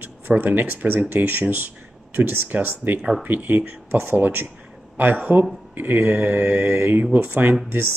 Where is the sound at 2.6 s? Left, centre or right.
Right.